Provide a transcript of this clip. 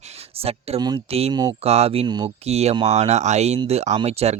சற்று முன் திமுகவின் முக்கியமான 5 அமைச்சர்கள்.